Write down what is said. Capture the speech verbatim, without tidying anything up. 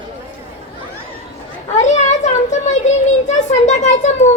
अरे, आज आमच्या मैत्रिणींचा संध्याकाळचा.